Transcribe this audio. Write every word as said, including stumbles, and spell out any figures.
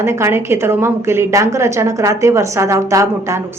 કારણે ખેતરોમાં મૂકેલી ડાંગર અચાનક રાતે વરસાદ આવતા મોટા નુકસાન.